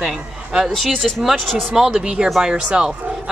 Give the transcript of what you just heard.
She's just much too small to be here by herself.